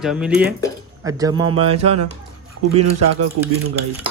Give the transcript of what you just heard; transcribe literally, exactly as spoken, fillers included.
જમી લઈએ. આ જમવામાં છે ને કુબીનું શાક, કુબીનું ગાઈ.